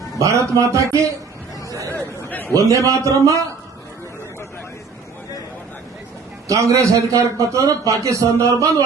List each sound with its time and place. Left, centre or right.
0.2 s a man's voice: right
1.9 s a sound: left
2.5 s a man's voice: right
6.5 s a man's voice: right